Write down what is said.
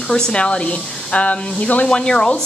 Personality. He's only 1 year old,